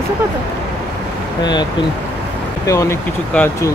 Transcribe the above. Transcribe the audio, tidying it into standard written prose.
হ্যাঁ, এখন অনেক কিছু কাজ।